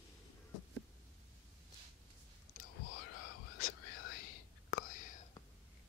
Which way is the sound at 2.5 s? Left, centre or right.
Left.